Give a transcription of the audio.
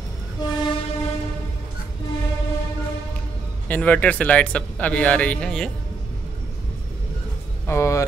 Inverter से light सब अभी आ रही है ये। और।